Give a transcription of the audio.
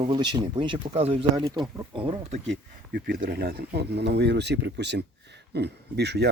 Величини. Бо інші показують взагалі то горох такий Юпітер, гляньте. Ну, от на Новій Русі, припустимо, ну, більшу.